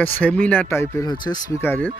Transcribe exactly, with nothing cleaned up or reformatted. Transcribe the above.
Seminar টাইপের হচ্ছে স্পিকারের।